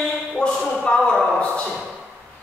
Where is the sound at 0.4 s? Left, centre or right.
Centre.